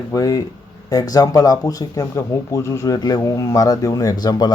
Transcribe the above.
ભાઈ એક્ઝામ્પલ આપું છું, કેમ કે હું પૂજું છું એટલે હું મારા દેવનું એક્ઝામ્પલ.